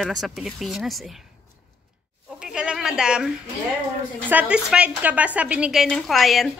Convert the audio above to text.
Dala sa Pilipinas eh. Okay ka lang, madam? Yes. Satisfied ka ba sa binigay ng client?